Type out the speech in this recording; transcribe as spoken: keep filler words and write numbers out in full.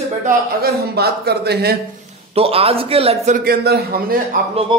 बेटा अगर हम बात करते हैं तो आज के लेक्चर के अंदर हमने आप लोगों।